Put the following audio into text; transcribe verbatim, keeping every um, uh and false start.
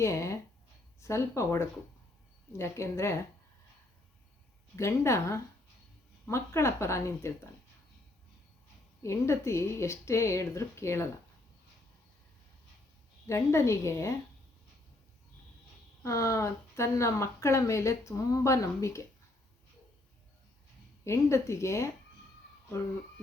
ಸ್ವಲ್ಪ ಒಡಕು. ಯಾಕೆಂದರೆ ಗಂಡ ಮಕ್ಕಳ ಪರ ನಿಂತಿರ್ತಾನೆ, ಹೆಂಡತಿ ಎಷ್ಟೇ ಹೇಳಿದ್ರೂ ಕೇಳಲ್ಲ. ಗಂಡನಿಗೆ ತನ್ನ ಮಕ್ಕಳ ಮೇಲೆ ತುಂಬ ನಂಬಿಕೆ, ಹೆಂಡತಿಗೆ.